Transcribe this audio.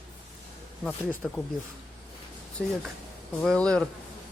На 300 кубів. Це як ВЛР.